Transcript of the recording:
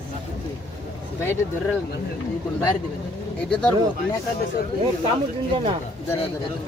বাইরে ধরে বাইরে দিবেন। এটা ধরবো। কামড় দিন না। দাঁড়া দাঁড়া।